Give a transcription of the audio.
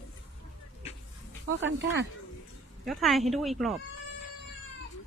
พอกันค่ะ เดี๋ยวถ่ายให้ดูอีกรอบ